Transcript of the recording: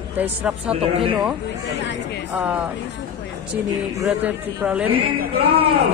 Tei srapsa tongkheno chini Greater Tipraland.